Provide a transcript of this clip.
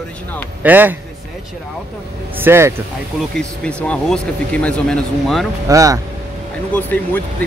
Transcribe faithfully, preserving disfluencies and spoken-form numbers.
Original. É? dezessete, era alta. Certo. Aí coloquei suspensão a rosca, fiquei mais ou menos um ano. Ah. Aí não gostei muito,